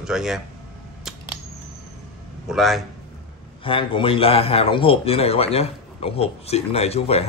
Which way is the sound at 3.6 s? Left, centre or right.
Centre.